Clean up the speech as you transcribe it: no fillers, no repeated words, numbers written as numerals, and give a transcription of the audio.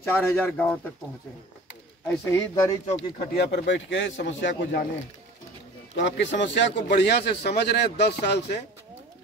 4000 गांव तक पहुंचे हैं। ऐसे ही दरी चौकी खटिया पर बैठ के समस्या को जाने हैं। तो आपकी समस्या को बढ़िया से समझ रहे हैं 10 साल से।